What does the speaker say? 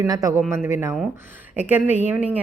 ತೊಗೊಂಬಂದ್ವಿ ನಾವು, ಯಾಕೆಂದರೆ ಈವ್ನಿಂಗ್.